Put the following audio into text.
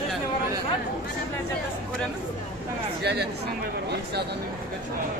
Барамыз да, Көреміз.